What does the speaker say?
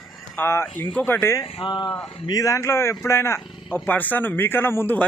ఇంకొకటి, మీ దాంట్లో ఎప్పుడైనా ఒక పర్సన్ మీకన్నా ముందు.